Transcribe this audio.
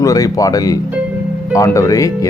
உரை பாடல். ஆண்டவரே,